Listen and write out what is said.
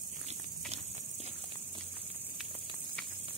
(no speech)